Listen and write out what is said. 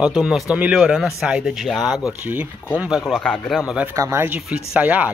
Ó, turma, nós estamos melhorando a saída de água aqui. Como vai colocar a grama, vai ficar mais difícil de sair a água.